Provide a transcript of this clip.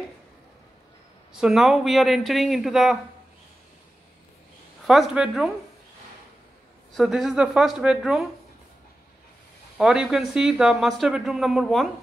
So now we are entering into the first bedroom. So this is the first bedroom, or you can see the master bedroom number 1.